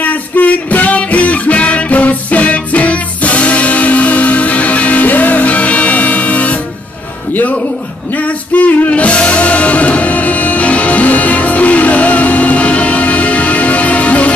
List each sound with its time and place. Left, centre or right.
0.0 s music: left
8.2 s music: left